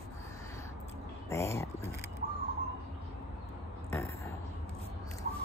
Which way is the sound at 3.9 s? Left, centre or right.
Centre.